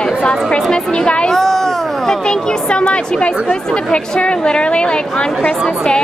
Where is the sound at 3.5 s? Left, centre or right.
Left.